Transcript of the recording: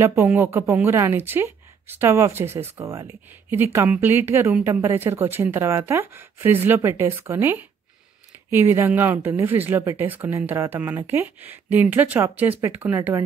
ఇలా ఒక్క పొంగు రానిచ్చి stove off చేసేసుకోవాలి. ఇది కంప్లీట్గా రూమ్ టెంపరేచర్కి వచ్చిన తర్వాత ఫ్రిడ్జ్లో పెట్టేసుకొని ఈ విధంగా ఉంటుంది. ఫ్రిడ్జ్లో పెట్టేసుకున్న తర్వాత మనకి దీంట్లో చాప్ చేసి పెట్టుకున్నటువంటి